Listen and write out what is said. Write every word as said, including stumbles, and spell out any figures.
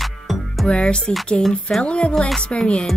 where she gained valuable experience.